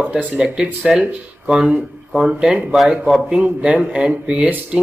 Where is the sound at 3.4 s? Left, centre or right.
Right.